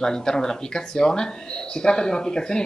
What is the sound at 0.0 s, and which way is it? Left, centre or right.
Speech, centre.